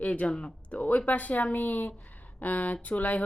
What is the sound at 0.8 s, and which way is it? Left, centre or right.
A woman's voice, left.